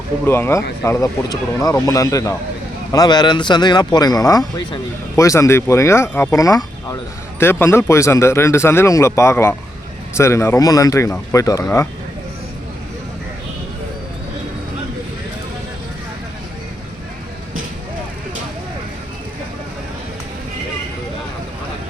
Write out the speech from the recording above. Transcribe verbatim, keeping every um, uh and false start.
கூப்பிடுவாங்க, நல்லதாக பிடிச்சி கொடுங்கண்ணா. ரொம்ப நன்றிண்ணா. அண்ணா, வேறு எந்த சந்தைக்குண்ணா போகிறீங்களாண்ணா? போய் சந்தைக்கு. போய் சந்தைக்கு போகிறீங்க. அப்புறம்ண்ணா? அவ்வளோதான். தேப்பந்தல், போய் சந்தை, ரெண்டு சந்தையில் உங்களை பார்க்கலாம். சரிண்ணா, ரொம்ப நன்றிங்கண்ணா. போயிட்டு வரேங்க.